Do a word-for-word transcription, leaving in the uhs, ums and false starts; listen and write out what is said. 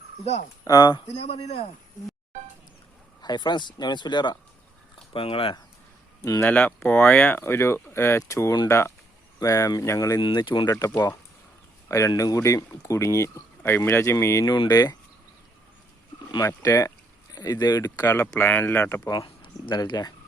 ഇതാ. ആ. ഇത് ഞാൻ പറഞ്ഞില്ലേ. ഹൈ ഫ്രണ്ട്സ്, ഞാൻ സുലേറ. അപ്പോൾ ഞങ്ങളെ ഇന്നലെ പോയ ഒരു ഏ, ചൂണ്ട ഞങ്ങൾ ഇന്ന് ചൂണ്ടിട്ടപ്പോൾ അത് രണ്ടും കൂടി കുടുങ്ങി. അഴിമിലാച്ച മീനുണ്ട്, മറ്റേ ഇത് എടുക്കാനുള്ള പ്ലാനിലാട്ടപ്പോൾ ഇതല്ലേ.